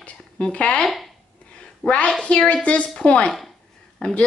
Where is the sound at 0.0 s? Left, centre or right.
Left.